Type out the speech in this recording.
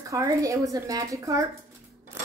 Card, it was a Magikarp.